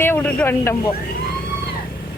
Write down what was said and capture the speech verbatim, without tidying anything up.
விட்டுட்டு வந்துட்டோம். போ.